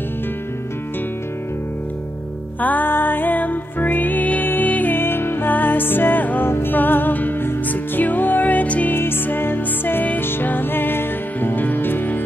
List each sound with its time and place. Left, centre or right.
2.6 s music: left
4.9 s music: left
8.9 s music: left